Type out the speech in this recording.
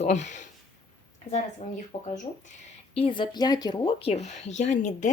Зараз вам їх покажу. І за 5 років я ніде.